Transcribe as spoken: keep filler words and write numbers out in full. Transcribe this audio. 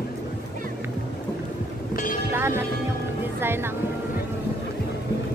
Puntahan natin yung design ng.